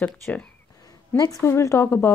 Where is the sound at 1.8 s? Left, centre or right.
Left.